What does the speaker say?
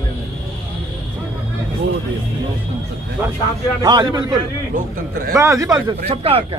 हाँ जी बिल्कुल, लोकतंत्र है। बस जी बस, सबका हक है।